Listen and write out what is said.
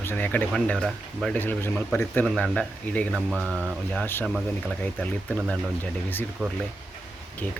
ಯಾಕಡೆ ಪಂಡೆವರ birthday celebration ಮಲ್ಪರ ಇತ್ತನಂದಾಂಡ ಇಡೀ ನಮ್ಮ ಒಂಜಿ ಆಶ್ರಮಗ ನಿಕಲ ಕೈತಲ್ಲಿ ಇತ್ತನಂದಾಂಡ ಒಂಜಿ ಅಡೆ ವಿಸಿಟ್ ಕೊರ್ಲೆ. ಕೇಕ್.